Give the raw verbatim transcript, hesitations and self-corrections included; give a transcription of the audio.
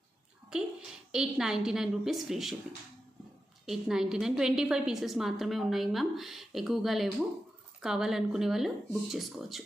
Okay, eight ninety nine rupees free shipping. Eight ninety nine, twenty five pieces మాత్రమే ఉన్నాయి ma'am, ఎక్కువగా లేవు. కావాలనుకునే వాళ్ళు బుక్ చేసుకోవచ్చు.